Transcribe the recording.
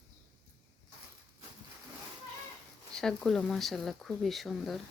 শাকগুলো মাশাআল্লাহ খুবই সুন্দর।